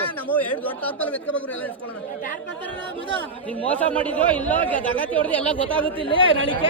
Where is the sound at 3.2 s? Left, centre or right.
Centre.